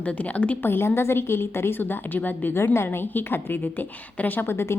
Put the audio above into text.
पद्धतीने अगदी पहिल्यांदा जरी केली तरीसुद्धा अजिबात बिघडणार नाही ही खात्री देते. तर अशा पद्धतीने.